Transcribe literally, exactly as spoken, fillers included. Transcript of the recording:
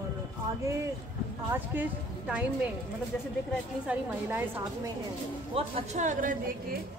और आगे आज के टाइम में मतलब जैसे दिख रहा है इतनी सारी महिलाएं साथ में हैं, बहुत अच्छा लग रहा है देख के।